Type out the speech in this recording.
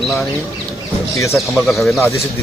आणि PSI Khamarkar साहेब यांना आदेशित दिले.